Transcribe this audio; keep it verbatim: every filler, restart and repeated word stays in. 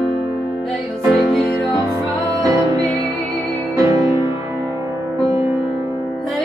That you'll take it all from me. That